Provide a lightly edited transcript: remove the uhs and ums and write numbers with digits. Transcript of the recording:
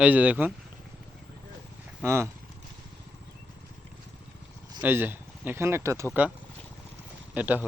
এই যে দেখুন, হ্যাঁ, এই যে এখানে একটা থোকা, এটা।